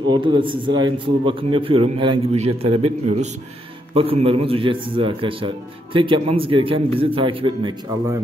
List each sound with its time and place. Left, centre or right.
0.1 s a man's voice: centre